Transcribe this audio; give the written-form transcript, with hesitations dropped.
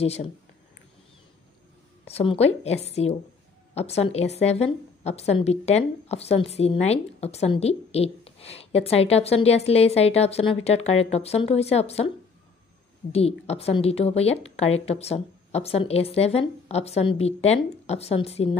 চমুকৈ SCO। Option A 7, option B 10, option C 9, option D 8। ইয়াত চাৰিটা অপশ্যন দিয়া আছিলে। এই চাৰিটা অপশ্যনৰ ভিতৰত কাৰেক্ট অপশ্যনটো হৈছে option D. Option ডিটো হ'ব ইয়াত correct option. Option A 7, option B 10, option C.